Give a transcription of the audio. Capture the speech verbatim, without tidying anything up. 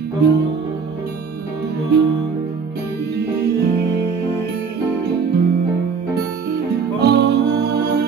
(no speech)